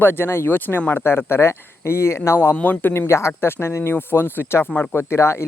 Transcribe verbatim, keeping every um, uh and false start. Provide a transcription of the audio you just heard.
ಜನ ಯೋಚನೆ ಮಾಡ್ತಾ ಇರ್ತಾರೆ, ಈ ನಾವು ಅಮೌಂಟು ನಿಮಗೆ ಹಾಕಿದ ತಕ್ಷಣನೇ ನೀವು phone switch off ಮಾಡ್ಕೋತೀರಾ.